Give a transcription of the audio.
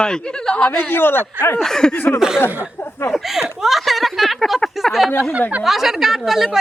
আমি কি বললাম? ও এরা কাট করতেছে। আসেন, কাট করলে।